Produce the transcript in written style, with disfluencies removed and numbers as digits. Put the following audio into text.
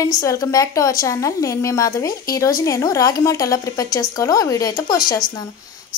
Friends, welcome back to our channel. నేను మీ మాధవి. ఈరోజు నేను రాగి మాల్ట్ ఎలా ప్రిపేర్ చేసుకోవాలో ఆ వీడియో అయితే పోస్ట్ చేస్తున్నాను.